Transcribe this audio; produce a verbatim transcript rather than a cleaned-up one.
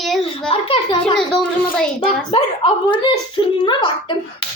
Hızlı. Şimdi Arkadaşlar bak, dondurma da yiyeceğiz. Bak ben abone sırrına baktım.